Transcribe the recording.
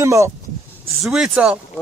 الماء، الزويته.